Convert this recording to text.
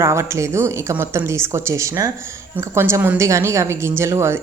రావట్లేదు. ఇక మొత్తం తీసుకొచ్చేసిన. ఇంకా కొంచెం ఉంది కానీ ఇక అవి గింజలు.